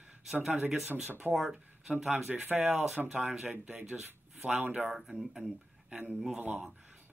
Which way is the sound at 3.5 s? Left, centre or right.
Right.